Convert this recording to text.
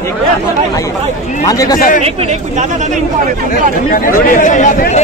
Manjrekar sir.